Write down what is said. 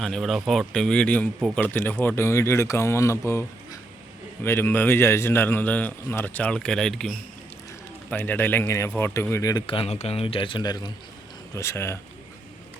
ഞാനിവിടെ ഫോട്ടോയും വീഡിയോയും പൂക്കളത്തിന്റെ ഫോട്ടോയും വീഡിയോ എടുക്കാൻ വന്നപ്പോൾ വരുമ്പോൾ വിചാരിച്ചിട്ടുണ്ടായിരുന്നത് നിറച്ച ആൾക്കാരായിരിക്കും, അപ്പം അതിന്റെ ഇടയിൽ എങ്ങനെയാണ് ഫോട്ടോ വീഡിയോ എടുക്കാമെന്നൊക്കെ വിചാരിച്ചിട്ടുണ്ടായിരുന്നു. പക്ഷേ.